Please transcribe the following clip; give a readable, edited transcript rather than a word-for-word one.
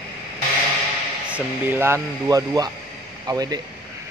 922 AWD.